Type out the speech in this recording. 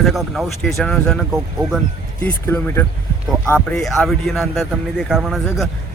છે કોઈક નવું સ્ટેશન છે ને કોઈક 29 કિલોમીટર. તો આપણે આ વિડીયોના અંદર તમને દેખાડવાના છે કે.